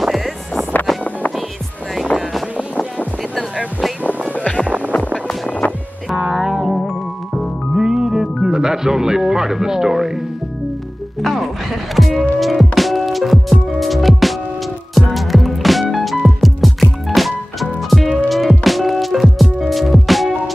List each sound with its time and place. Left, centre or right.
0.0 s music: centre
4.4 s music: left
4.6 s music: right
5.6 s music: left
6.3 s music: centre
8.5 s a man's voice: centre
11.2 s music: centre